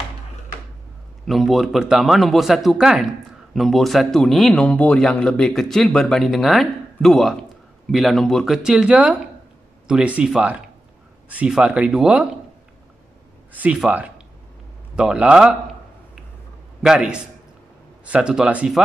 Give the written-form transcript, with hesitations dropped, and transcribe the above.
Nombor pertama, nombor 1 kan? Nombor 1 ni nombor yang lebih kecil berbanding dengan 2. Bila nombor kecil je, tulis sifar. Sifar kali 2, sifar. Tolak garis. 1 tolak sifar.